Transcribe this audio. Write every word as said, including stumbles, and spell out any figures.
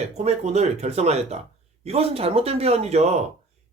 코메콘을 결성하였다. 이것은 잘못된 표현이죠.